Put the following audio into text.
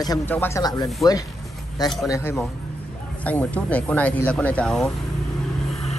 Xem cho các bác xem lại một lần cuối này. Đây, con này hơi màu xanh một chút này, con này thì là con này chảo.